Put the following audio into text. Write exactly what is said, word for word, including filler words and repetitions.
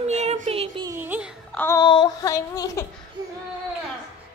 Come here, baby. Oh, honey.